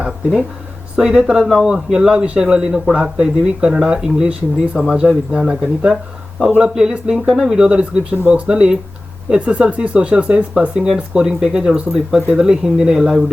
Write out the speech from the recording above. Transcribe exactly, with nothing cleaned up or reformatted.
ಹಾಕ್ತೀನಿ. ಸೊ ಇದೇ ಥರದ ನಾವು ಎಲ್ಲ ವಿಷಯಗಳಲ್ಲಿನೂ ಕೂಡ ಹಾಕ್ತಾ ಇದ್ದೀವಿ. ಕನ್ನಡ, ಇಂಗ್ಲೀಷ್, ಹಿಂದಿ, ಸಮಾಜ ವಿಜ್ಞಾನ, ಗಣಿತ. ಅವುಗಳ ಪ್ಲೇಲಿಸ್ಟ್ ಲಿಂಕನ್ನು ವಿಡಿಯೋದ ಡಿಸ್ಕ್ರಿಪ್ಷನ್ ಬಾಕ್ಸ್ನಲ್ಲಿ S S L C Social Science Passing and Scoring Package ಎರಡು ಸಾವಿರದ ಇಪ್ಪತ್ತೈದರಲ್ಲಿ ಹಿಂದಿನ ಎಲ್ಲ ವಿಡಿಯೋ.